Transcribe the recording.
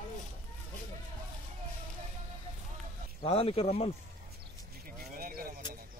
రాదాని ఇక్కడ రమ్మను.